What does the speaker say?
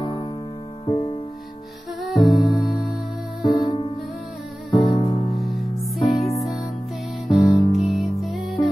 Say something, I'm giving.